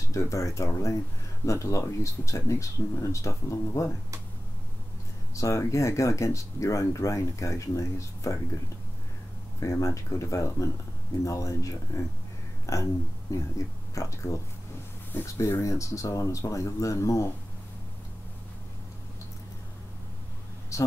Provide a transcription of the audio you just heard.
Do it very thoroughly, and learnt a lot of useful techniques and stuff along the way. So yeah, go against your own grain occasionally is very good for your magical development, your knowledge, and your practical experience and so on as well. You'll learn more. So.